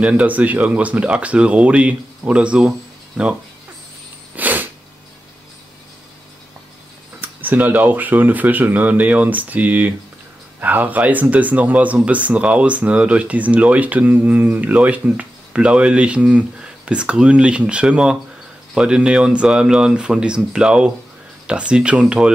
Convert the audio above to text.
Nennt das sich irgendwas mit Axel Rodi oder so. Ja. Sind halt auch schöne Fische, ne? Neons, die ja, reißen das nochmal so ein bisschen raus, ne? Durch diesen leuchtenden, leuchtend bläulichen bis grünlichen Schimmer bei den Neonsalmlern von diesem Blau. Das sieht schon toll